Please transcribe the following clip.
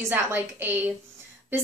She's at like a